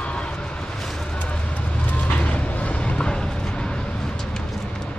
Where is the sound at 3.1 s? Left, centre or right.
Left.